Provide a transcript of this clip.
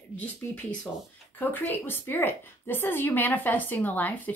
Just be peaceful. Co-create with spirit. This is you manifesting the life that